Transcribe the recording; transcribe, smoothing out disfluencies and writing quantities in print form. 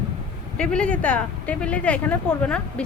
টেবিলে যেতা, টেবিলে যা, এখানে পড়বে না।